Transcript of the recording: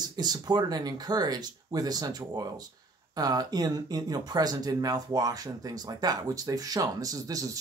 Is supported and encouraged with essential oils, present in mouthwash and things like that, which they've shown. This is